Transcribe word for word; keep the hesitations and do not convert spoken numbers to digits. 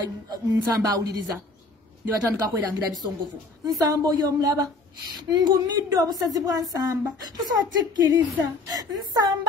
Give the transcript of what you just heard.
Nsamba awuliriza, ne batandika kwerangira bisongovu. Nsamba oyo omulaba, ngumidde obusazi bwa Nsamba, tosobola kikkiriza Nsamba.